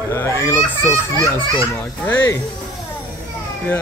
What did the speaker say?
Engeland is zelfs hier aan het schoonmaken. Hey! Ja.